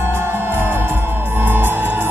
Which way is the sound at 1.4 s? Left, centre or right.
Right.